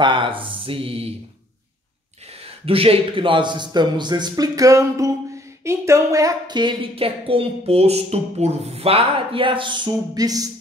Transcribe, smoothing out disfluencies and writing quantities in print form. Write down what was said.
Fase. Do jeito que nós estamos explicando, então é aquele que é composto por várias substâncias.